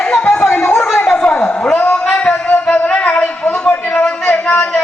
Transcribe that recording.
என்ன பேசுவாங்க? இந்த ஊருக்குள்ளே பேசுவாங்க. உலகமே பேசுற பேசுற. நாளைக்கு புதுக்கோட்டையில வந்து என்ன?